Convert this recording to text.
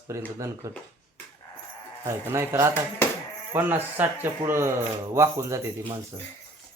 पर्यंत दणकट आहे का नाही, तर आता 50-60च्या पुढं वाकून जाते ती माणसं.